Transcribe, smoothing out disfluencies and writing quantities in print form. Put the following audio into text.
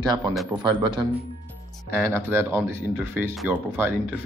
Tap on that profile button, and after that on this interface, your profile interface.